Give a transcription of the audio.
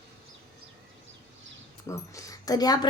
हो. तर या.